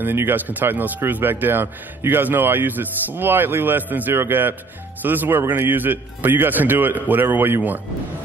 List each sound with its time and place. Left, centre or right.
0.0 s speech: right